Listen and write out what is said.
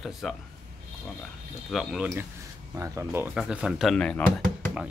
Rất là rộng các bác ạ, rất rộng luôn nhé. Và toàn bộ các cái phần thân này nó này bằng.